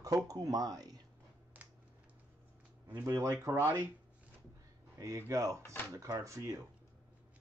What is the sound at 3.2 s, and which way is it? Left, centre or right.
Speech, right.